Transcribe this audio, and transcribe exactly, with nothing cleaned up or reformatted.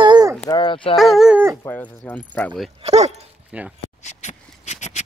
Guns are outside. You play with this gun? Probably. You know.